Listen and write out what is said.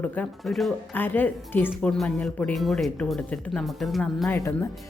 കൊടുക്കാം. ഒരു അര ടീസ്പൂൺ മഞ്ഞൾപ്പൊടിയും കൂടെ ഇട്ട് കൊടുത്തിട്ട് നമുക്കിത് നന്നായിട്ടൊന്ന്